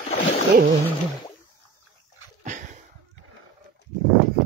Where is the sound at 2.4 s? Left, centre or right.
Right.